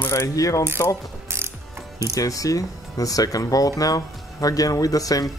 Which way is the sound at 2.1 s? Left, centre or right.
Left.